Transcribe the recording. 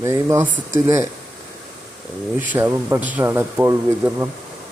May മാസത്തിലെ ക്ഷേമ പെൻഷനാണ് ഇപ്പോൾ വിതരണം.